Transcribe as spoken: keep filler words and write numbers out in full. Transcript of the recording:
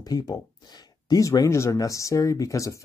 People. These ranges are necessary because of